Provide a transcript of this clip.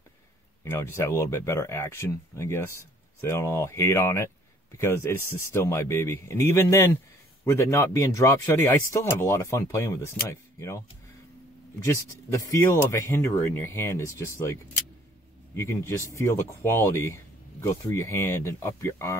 You know, just have a little bit better action, I guess. So they don't all hate on it, because it's still my baby. And even then, with it not being drop shotty, I still have a lot of fun playing with this knife, you know? Just the feel of a Hinderer in your hand is just like, you can just feel the quality go through your hand and up your arm.